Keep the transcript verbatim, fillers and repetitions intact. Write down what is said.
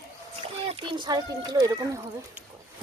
তিন সাড়ে তিন কিলো এরকমই হবে।